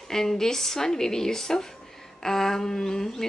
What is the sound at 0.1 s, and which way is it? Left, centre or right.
Speech, centre.